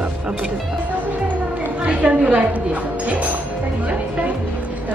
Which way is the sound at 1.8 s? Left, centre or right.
Right.